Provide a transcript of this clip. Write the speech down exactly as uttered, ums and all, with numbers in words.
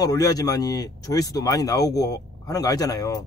올려야지만이 조회수도 많이 나오고 하는 거 알잖아요.